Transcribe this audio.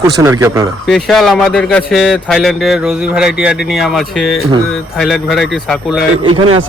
করছেন আর কি আপনারা? স্পেশাল আমাদের কাছে থাইল্যান্ডের রোজি ভ্যারাইটি অ্যাডেনিয়াম আছে, Thailand variety succulent. এখানে আছে।